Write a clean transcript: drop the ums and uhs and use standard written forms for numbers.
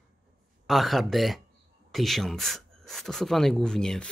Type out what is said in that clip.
AHD 1000, stosowany głównie w